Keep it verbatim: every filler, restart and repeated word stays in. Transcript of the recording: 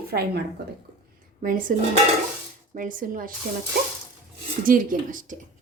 Fry ಮಾಡ್ಕೋಬೇಕು. ಮೆಣಸನ್ನು ಮತ್ತು ಮೆಣಸನ್ನು ಅಷ್ಟೇ ಮತ್ತು ಜೀರಿಗೆನೂ ಅಷ್ಟೇ.